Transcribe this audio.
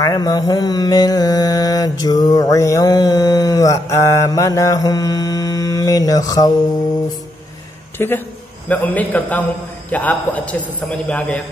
अतअमहुम मिन जूइन व आमनहुम मिन खौफ। ठीक है, मैं उम्मीद करता हूँ कि आपको अच्छे से समझ में आ गया।